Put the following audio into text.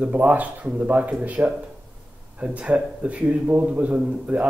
The blast from the back of the ship had hit, the fuse board was on the